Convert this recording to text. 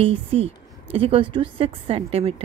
BC is equals to 6 cm.